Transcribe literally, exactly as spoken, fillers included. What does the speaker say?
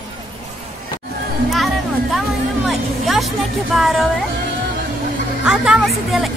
Naravno, tamo imamo i još neke barove, a tamo se dele.